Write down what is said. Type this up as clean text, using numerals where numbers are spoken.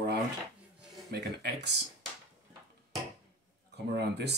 Around, make an X, come around this